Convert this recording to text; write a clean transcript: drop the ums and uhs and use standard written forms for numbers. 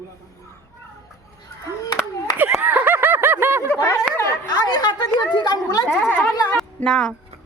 আগে হাতটা দিয়ে ঠিক আমি বলেছি। না।